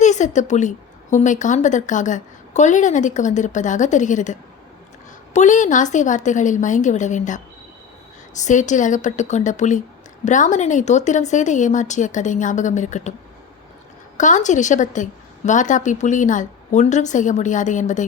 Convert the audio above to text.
தேசத்து புலி உம்மை காண்பதற்காக கொள்ளிட நதிக்கு வந்திருப்பதாக தெரிகிறது. புலியின் ஆசை வார்த்தைகளில் மயங்கிவிட வேண்டாம். சேற்றில் அகப்பட்டு கொண்ட புலி பிராமணனை தோத்திரம் செய்து ஏமாற்றிய கதை ஞாபகம் இருக்கட்டும். காஞ்சி ரிஷபத்தை வாதாபி புலியினால் ஒன்றும் செய்ய முடியாது என்பதை.